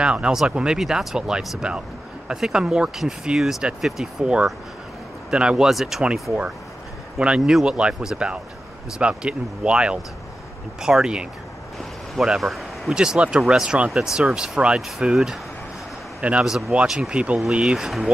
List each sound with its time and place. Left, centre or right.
0.0 s speech: centre
5.7 s speech: centre
7.2 s speech: centre
12.4 s speech: centre
12.9 s speech: centre
16.2 s a man's voice: right
16.4 s speech: centre
17.1 s speech: centre